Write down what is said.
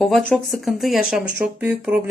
Kova çok sıkıntı yaşamış, çok büyük problem.